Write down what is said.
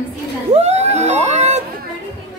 What?